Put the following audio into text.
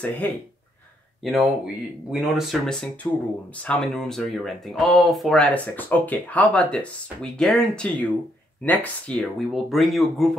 Say, hey, you know, we noticed you're missing 2 rooms. How many rooms are you renting? Oh, 4 out of 6. Okay, how about this? We guarantee you next year we will bring you a group.